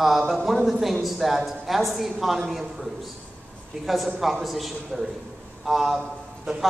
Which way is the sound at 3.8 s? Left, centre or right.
Centre.